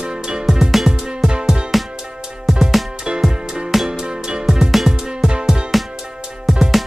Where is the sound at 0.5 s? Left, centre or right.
Centre.